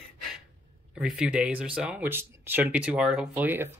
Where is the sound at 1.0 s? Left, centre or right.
Centre.